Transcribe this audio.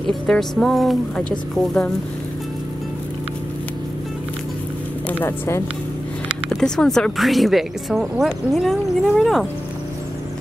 If they're small, I just pull them and that's it. But these ones are pretty big, so what, you know, you never know.